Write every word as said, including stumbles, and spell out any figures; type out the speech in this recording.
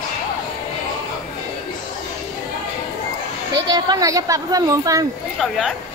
你嘅分啊，一百分滿分。呢個樣。